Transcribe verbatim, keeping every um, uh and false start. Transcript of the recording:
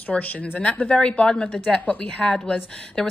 Distortions. And at the very bottom of the deck, what we had was there was